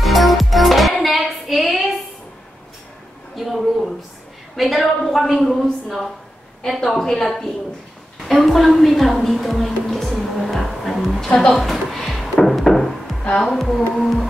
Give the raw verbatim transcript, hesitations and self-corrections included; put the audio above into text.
Then next is yung rooms. May dalawa po kaming rooms, no? Ito, kila Pink. Ewan ko lang may tao dito ngayon kasi wala ako kanina. Katok. Tao po.